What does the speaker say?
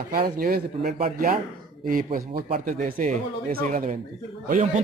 Guadalajara, señores, el primer backyard, y pues somos parte de ese gran evento. Oye, un punto.